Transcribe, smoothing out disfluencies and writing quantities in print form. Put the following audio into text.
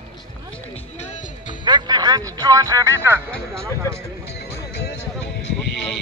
Next event, 200 meters.